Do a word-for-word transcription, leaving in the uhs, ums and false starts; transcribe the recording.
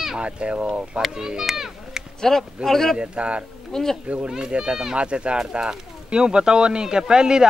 माथे वो पाची बिगुड़ देता, बिगुड़ नहीं देता तो माथे चाड़ता। यूं बताओ नहीं कि पहली।